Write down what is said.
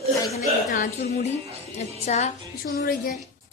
আর এখানে চানাচুর মুড়ি আর চা, সোনুর এই যে।